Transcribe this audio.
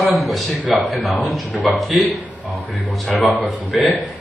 것이 그 앞에 나온 주고받기, 그리고 절반과 두 배,